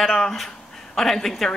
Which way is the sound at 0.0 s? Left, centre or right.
Centre.